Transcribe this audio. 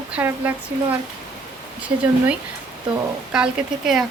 খারাপ লাগছিল আর সেজন্যই। তো কালকে থেকে।